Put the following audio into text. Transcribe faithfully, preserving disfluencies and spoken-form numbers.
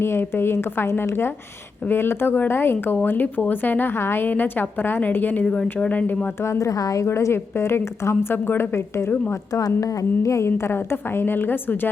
అయిపోయి ఇంకా ఫైనల్గా వీళ్ళతో కూడా ఇంకా ఓన్లీ పోస్ అయినా హాయ్ అయినా చెప్పరా అని అడిగాను. ఇదిగోండి చూడండి, మొత్తం అందరూ హాయ్ కూడా చెప్పారు, ఇంకా థమ్స్అప్ కూడా పెట్టారు. మొత్తం అన్న అన్నీ అయిన తర్వాత ఫైనల్గా సుజా.